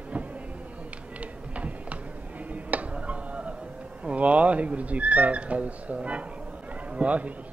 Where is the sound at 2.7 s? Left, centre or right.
Right.